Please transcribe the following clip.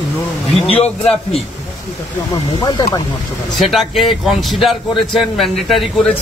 Videography সেটাকে consider করেছেন, mandatory করেছেন।